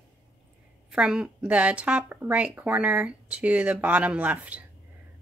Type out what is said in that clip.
From the top right corner to the bottom left.